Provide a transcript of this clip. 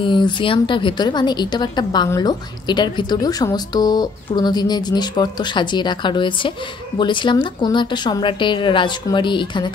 মিউজিয়ামটার ভেতরে, মানে এটাও একটা বাংলো, এটার ভেতরেও সমস্ত পুরোনো দিনের জিনিসপত্র সাজিয়ে রাখা রয়েছে। বলেছিলাম না কোনো একটা সম্রাটের রাজকুমারী এখানে।